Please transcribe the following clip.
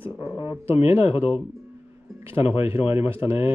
ずっと見えないほど北の方へ広がりましたね。